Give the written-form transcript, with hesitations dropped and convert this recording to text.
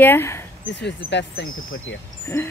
Yeah. This was the best thing to put here.